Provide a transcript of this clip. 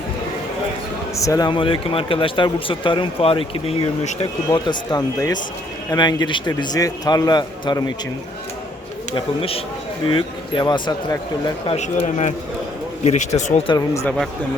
Selamünaleyküm arkadaşlar. Bursa Tarım Fuarı 2023'te Kubota standındayız. Hemen girişte bizi tarla tarımı için yapılmış büyük devasa traktörler karşılıyor. Hemen girişte sol tarafımızda baktığımız